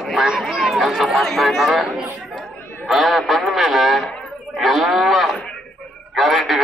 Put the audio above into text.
ಕೆಲಸ ಮಾಡ್ತಾ ಇದ್ದಾರೆ. ನಾವು ಬಂದ ಮೇಲೆ ಎಲ್ಲ ಗ್ಯಾರಂಟಿ.